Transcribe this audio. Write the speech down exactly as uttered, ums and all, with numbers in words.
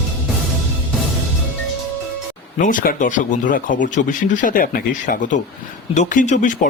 নমস্কার দর্শক বন্ধুরা, খবর চব্বিশ ইন্টুর সাথে আপনাকে স্বাগত। দক্ষিণ চব্বিশ।